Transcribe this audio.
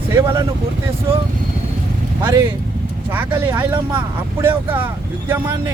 సేవలను గుర్తిస్తూ మరి చాకలి ఐలమ్మ అప్పుడే ఒక ఉద్యమాన్ని.